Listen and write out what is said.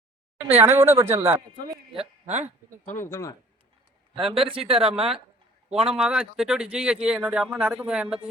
எனக்கு ஒன்றும் பிரச்சனை இல்லை. சொல்லுங்க சொல்லுங்க. என் பேர் சீதாராமன். போன மாதம் திட்டக்குடி ஜிஹெச் என்னுடைய அம்மா நடக்க 85.